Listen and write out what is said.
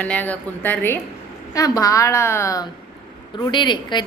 ಮನ್ಯಾಗ ಕುಂತಾರ್ರಿ. ಭಾಳ ರೂಢಿ ರೀ ಕೈ.